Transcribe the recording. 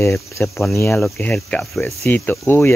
Se ponía lo que es el cafecito. Uy,